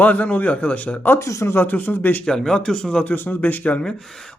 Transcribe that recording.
Bazen oluyor arkadaşlar. Atıyorsunuz atıyorsunuz 5 gelmiyor. Atıyorsunuz atıyorsunuz 5 gelmiyor.